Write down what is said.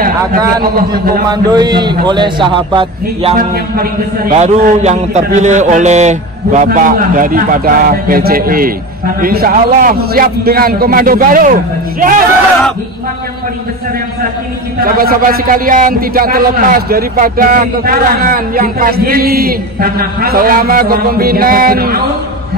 Akan dikomandoi oleh sahabat yang baru yang terpilih oleh Bapak daripada PCI. Insya Allah siap dengan komando baru. Siap. Sahabat-sahabat sekalian, tidak terlepas daripada kekurangan yang pasti selama kepemimpinan.